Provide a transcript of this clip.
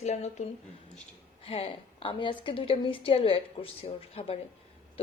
নতুন। হ্যাঁ, আমি আজকে দুইটা মিষ্টি আলু অ্যাড করছি ওর খাবারে। তো।